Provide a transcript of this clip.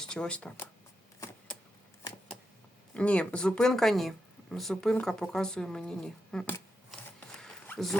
Ось так. Ні, зупинка ні. Зупинка показує мені ні.